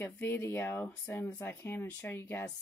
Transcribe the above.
A video as soon as I can and show you guys.